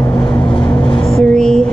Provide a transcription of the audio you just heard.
3.